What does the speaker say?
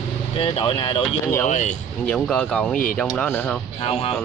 Cái đội này đội vua rồi. Anh Dũng coi còn cái gì trong đó nữa không? Không không.